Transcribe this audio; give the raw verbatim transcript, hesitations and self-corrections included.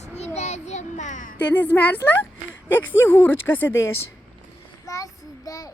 Іде зима. Ти не змерзла? Як снігурочка сидиш. Нас іде.